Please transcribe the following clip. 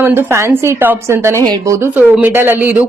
ಒಂದು fancy tops ಅಂತಾನೆ ಹೇಳ್ಬೋದು. ಸೊ ಮಿಡಲ್ ಅಲ್ಲಿ ಇದು.